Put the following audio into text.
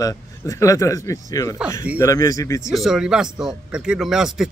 della trasmissione, Infatti, della mia esibizione. Io sono rimasto perché non me l'aspettavo.